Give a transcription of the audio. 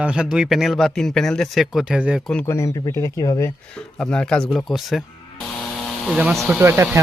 দুই প্যানেল বা তিন প্যানেল দিয়ে চেক করতে হয় যে কোন কোন এমপিপিটিতে কীভাবে আপনার কাজগুলো করছে। এই যে আমার ছোটো একটা ফ্যান।